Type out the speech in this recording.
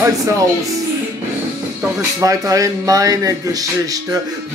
Scheiße aus. Doch ist weiterhin meine Geschichte.